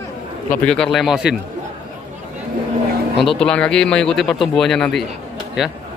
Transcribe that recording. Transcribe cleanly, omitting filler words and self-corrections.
Lebih kekar lemosin. Untuk tulang kaki mengikuti pertumbuhannya nanti ya.